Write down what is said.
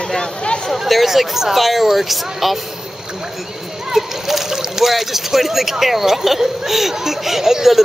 There's like fireworks off where I just pointed the camera.